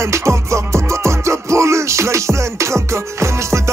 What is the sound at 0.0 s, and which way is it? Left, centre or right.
Music, right.